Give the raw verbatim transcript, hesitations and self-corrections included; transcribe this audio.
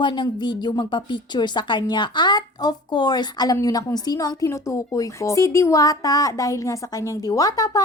Ng video, magpa-picture sa kanya. At of course, alam niyo na kung sino ang tinutukoy ko. Si Diwata, dahil nga sa kanyang Diwata.